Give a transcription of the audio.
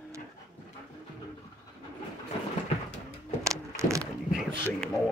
And you can't see anymore.